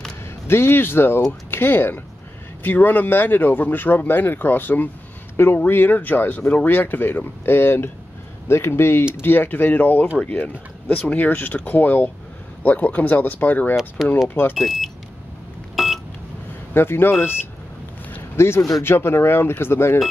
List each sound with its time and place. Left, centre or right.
0.5 s speech: left
14.0 s speech: centre
15.7 s beep: centre
16.7 s speech: left